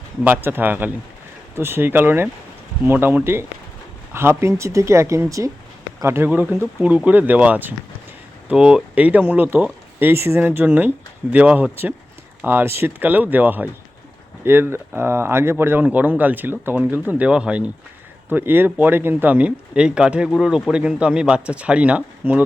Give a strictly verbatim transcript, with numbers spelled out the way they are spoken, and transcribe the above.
বাচ্চা থাকাকালীন। তো সেই কারণে মোটামুটি হাফ ইঞ্চি থেকে এক ইঞ্চি কাঠের গুঁড়ো কিন্তু পুরু করে দেওয়া আছে। তো এইটা মূলত এই সিজনের জন্যই দেওয়া হচ্ছে, আর শীতকালেও দেওয়া হয়। এর আগে পরে যখন গরমকাল ছিল তখন কিন্তু দেওয়া হয়নি। তো এর পরে কিন্তু আমি এই কাঠের গুঁড়োর ওপরে কিন্তু আমি বাচ্চা ছাড়ি না মূলত।